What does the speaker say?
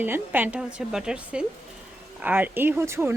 প্যান্টটা হচ্ছে butter silk. আর এই হচ্ছে।